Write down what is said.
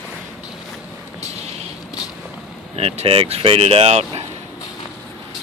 That tag's faded out.